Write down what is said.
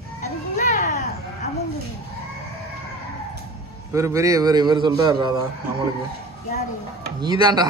அதுக்குள்ள அமர்ந்துடும். இவர் பெரிய இவர் சொல்றாரு ராதா நம்மளுக்கு. யாரு? நீதான்டா.